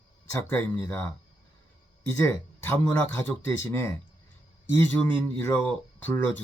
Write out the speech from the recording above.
작가입니다. 이제 다문화 가족 대신에 이주민이라고 불러주세요.